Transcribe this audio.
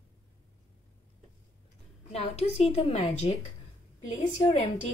Now to see the magic, place your empty